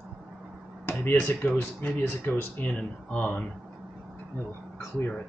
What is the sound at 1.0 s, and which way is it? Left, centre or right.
Speech, left.